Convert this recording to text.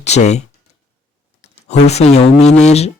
হচ্ছে হুরফে ইয়াউমিনের।